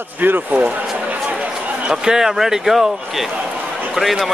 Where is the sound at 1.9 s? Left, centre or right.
Centre.